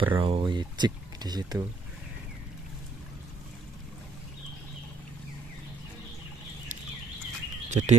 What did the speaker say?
Berau Cik di situ. Jadi